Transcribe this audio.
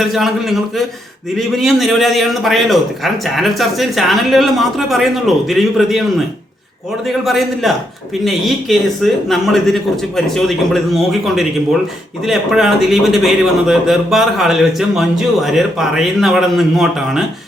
അനുസരിച്ചാണെങ്കിൽ നിങ്ങൾക്ക് ദിലീപിനെയും നിരപരാധിയാണെന്ന് പറയാലോ. കാരണം ചാനൽ ചർച്ചയിൽ ചാനലുകളിൽ മാത്രമേ പറയുന്നുള്ളൂ ദിലീപ് പ്രതിയാണെന്ന്, കോടതികൾ പറയുന്നില്ല. പിന്നെ ഈ കേസ് നമ്മൾ ഇതിനെക്കുറിച്ച് പരിശോധിക്കുമ്പോൾ, ഇത് നോക്കിക്കൊണ്ടിരിക്കുമ്പോൾ ഇതിലെപ്പോഴാണ് ദിലീപിന്റെ പേര് വന്നത്? ദർബാർ ഹാളിൽ വെച്ച് മഞ്ജു വാര്യർ പറയുന്നവിടെ നിന്ന് ഇങ്ങോട്ടാണ്.